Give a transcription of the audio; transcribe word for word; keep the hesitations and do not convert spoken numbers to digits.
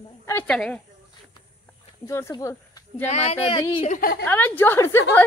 अबे चले, जोर से बोल जय माता दी। अबे जोर से बोल।